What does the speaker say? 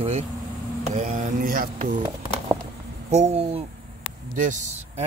Then you have to pull this.